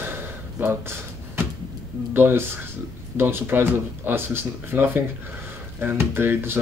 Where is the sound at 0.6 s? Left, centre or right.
Right.